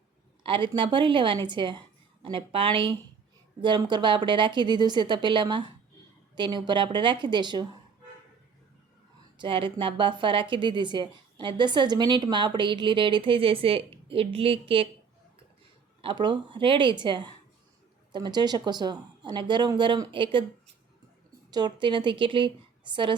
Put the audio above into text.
આ રીતના ભરી લેવાની છે અને પાણી ગરમ કરવા આપણે રાખી દીધું છે તપેલામાં, તેની ઉપર આપણે રાખી દઈશું. જો આ રીતના બાફવા રાખી દીધી છે અને 10 જ મિનિટમાં આપણી ઇડલી રેડી થઈ જશે. ઇડલી કેક આપણો રેડી છે, તમે જોઈ શકો છો. અને ગરમ ગરમ એક જ ચોટતી નથી, કેટલી સરસ.